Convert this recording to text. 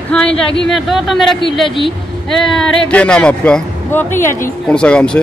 खाई जाएगी मैं दो तो मेरे किले जी। क्या नाम आपका? गोपी है जी। कौन सा गांव से?